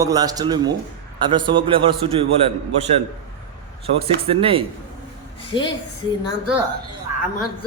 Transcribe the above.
লাস্টে লইমু। আপনার সবকগুলো আবার ছুটি বলেন, বসেন। সবক শিখছেন নি? শিখছি না তো আমার।